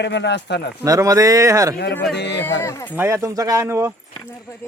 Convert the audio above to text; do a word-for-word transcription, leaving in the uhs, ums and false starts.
असताना. नर्मदे हर. नर्मदे हर. मैया, तुमचा काय अनुभव?